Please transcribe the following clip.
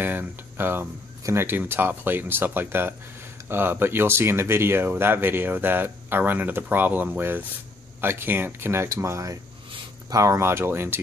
And connecting the top plate and stuff like that. But you'll see in the video, that video, that I run into the problem with I can't connect my power module into